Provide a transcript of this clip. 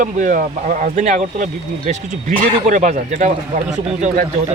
রাজধানী আগরতলা বেশ কিছু ব্রিজের উপরে বাজার, যেটা ভারতের কোনো রাজ্য হয়তো।